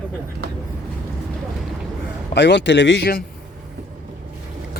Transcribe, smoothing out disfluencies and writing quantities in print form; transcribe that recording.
I want television.